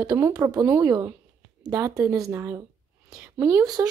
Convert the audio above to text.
Тому пропоную дати, не знаю. Мені все.